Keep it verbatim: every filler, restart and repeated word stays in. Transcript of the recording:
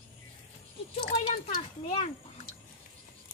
কিচ্ছু কইলাম থাকলে আনতাম।